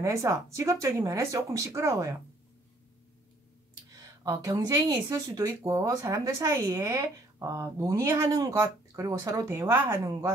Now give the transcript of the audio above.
면에서, 직업적인 면에서 조금 시끄러워요. 경쟁이 있을 수도 있고 사람들 사이에 논의하는 것, 그리고 서로 대화하는 것.